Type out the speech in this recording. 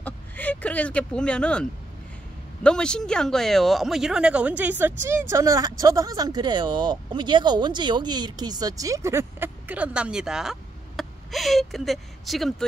그렇게 이렇게 보면은 너무 신기한 거예요. 어머, 이런 애가 언제 있었지? 저도 항상 그래요. 어머, 얘가 언제 여기 이렇게 있었지? 그런답니다. 근데 지금 또.